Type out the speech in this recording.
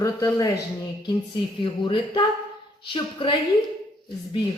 Протилежні кінці фігури так, щоб краї збіглися.